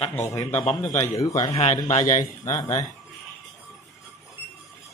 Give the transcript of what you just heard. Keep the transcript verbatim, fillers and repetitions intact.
Tắt nguồn thì chúng ta bấm, chúng ta giữ khoảng hai đến ba giây. Đó, đây.